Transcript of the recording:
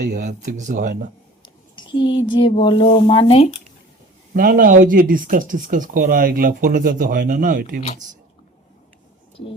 হয়, আর তো কিছু হয় না। কি যে বলো, মানে? না না, ওই যে ডিসকাস টিসকাস করা, এগুলা ফোনে তো এত হয় না, না ওইটাই বলছি। কি?